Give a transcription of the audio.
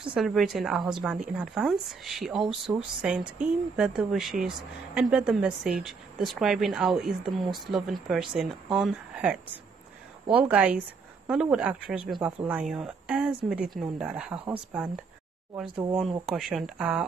Celebrating her husband in advance, she also sent him birthday wishes and birthday message describing how he's the most loving person on earth. Well guys, Nollywood actress Bimbo Afolayan has made it known that her husband was the one who cautioned her.